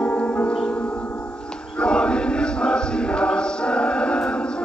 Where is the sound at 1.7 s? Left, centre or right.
Centre.